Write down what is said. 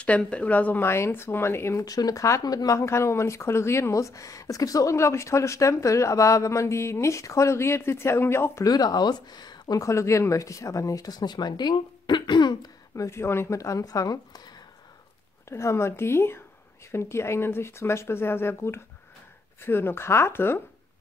Stempel oder so meins, wo man eben schöne Karten mitmachen kann, wo man nicht kolorieren muss. Es gibt so unglaublich tolle Stempel, aber wenn man die nicht koloriert, sieht es ja irgendwie auch blöder aus. Und kolorieren möchte ich aber nicht. Das ist nicht mein Ding. Möchte ich auch nicht mit anfangen. Dann haben wir die. Ich finde, die eignen sich zum Beispiel sehr, sehr gut für eine Karte.